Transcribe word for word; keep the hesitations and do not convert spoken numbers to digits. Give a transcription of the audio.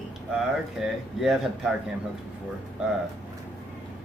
Uh, okay. Yeah, I've had power cam hooks before. Uh,